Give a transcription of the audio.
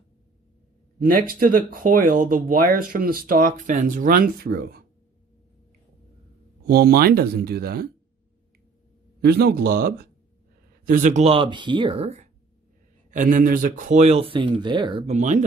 Next to the coil, the wires from the stock fans run through. Well, mine doesn't do that. There's no glob. There's a glob here, and then there's a coil thing there, but mine